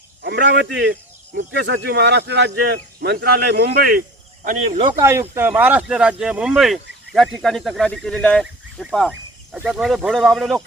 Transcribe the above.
अमरावती, मुख्य सचिव महाराष्ट्र राज्य मंत्रालय मुंबई आणि लोकायुक्त महाराष्ट्र राज्य मुंबई या ठिकाणी तक्रारी केलेल्या आहे. हे पहा, याच्यामध्ये भोळे बाबळे लोक.